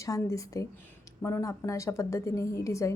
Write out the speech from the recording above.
छान दिसते, म्हणून आपण अशा पद्धतीने ही डिझाईन.